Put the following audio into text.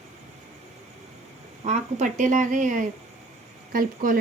ఆకు పట్టేలాగా కలుపుకోవాలి.